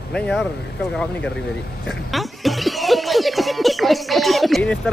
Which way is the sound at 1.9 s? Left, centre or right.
Centre.